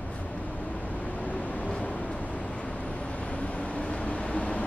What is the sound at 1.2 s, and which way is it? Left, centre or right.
Vehicle, left.